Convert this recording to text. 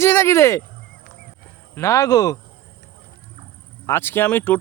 নাকি রে? না গো। আজকে আমি।